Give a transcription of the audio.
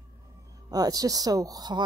It's just so hot.